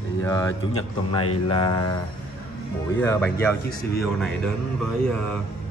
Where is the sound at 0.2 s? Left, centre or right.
Centre.